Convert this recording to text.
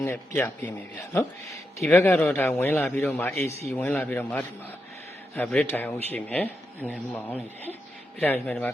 နဲ့ပြပေးမယ်ဗျာနော်ဒီဘက်ကတော့ဒါဝင်လာပြီးတော့မှ AC ဝင်လာပြီးတော့မှဒီမှာ bridge diode ရှိမယ်နည်းနည်းမှောင်နေတယ်။ Bridge diode ရှိမယ်ဒီမှာ။